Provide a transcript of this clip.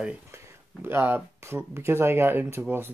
Because I got into Wilson.